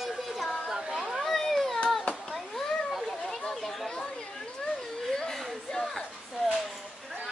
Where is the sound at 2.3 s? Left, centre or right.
Centre.